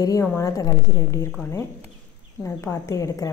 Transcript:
தெரியும் மணத்தக்காளி கீரை எப்படி இருக்கும்னு. நான் பார்த்து எடுக்கிறேன்.